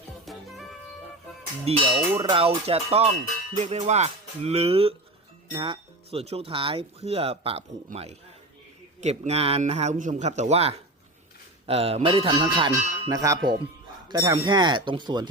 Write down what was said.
เดี๋ยวเราจะต้องเรียกได้ว่ารื้อ นะฮะส่วนช่วงท้ายเพื่อปะผุใหม่ เก็บงานนะฮะคุณผู้ชมครับแต่ว่า ไม่ได้ทำทั้งคันนะครับผมก็ทำแค่ตรงส่วน